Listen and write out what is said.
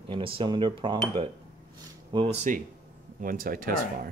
in a cylinder problem, but we will see once I test fire.